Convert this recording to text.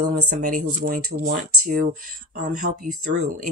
With somebody who's going to want to help you through.